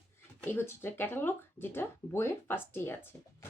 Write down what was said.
এই হচ্ছে এটা ক্যাটালগ, যেটা বইয়ের ফার্স্টেই আছে।